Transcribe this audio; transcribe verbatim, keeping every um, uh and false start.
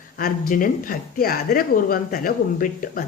അർജുനൻ ഭക്തി ആദരപൂർവം തല കുമ്പിട്ട്.